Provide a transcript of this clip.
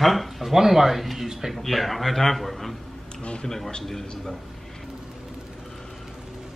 Huh? I was wondering why you use paper plate. Yeah, I don't have time for it, man. I don't feel like washing dishes and stuff.